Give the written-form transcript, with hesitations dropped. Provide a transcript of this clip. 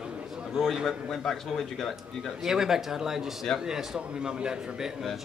And Rory, you went back as well. Where'd you go back? You go Yeah, went back to Adelaide. Just stopped with my mum and dad for a bit, and